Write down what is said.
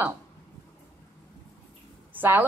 Xylophone.